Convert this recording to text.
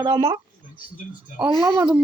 Ama. Anlamadım.